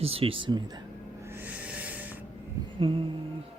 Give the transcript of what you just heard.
수 있습니다.